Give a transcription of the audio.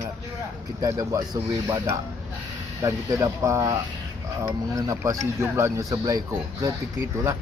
Kita ada buat survey badak dan kita dapat mengenal pasti jumlahnya 11 ekor ketika itulah.